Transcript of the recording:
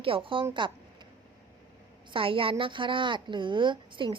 เกี่ยวข้องกับ สายยานนาคราช หรือสิ่ง